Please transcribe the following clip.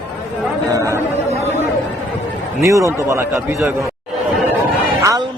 New রন্ত বালাকা বিজয় গ্রহণ। আল।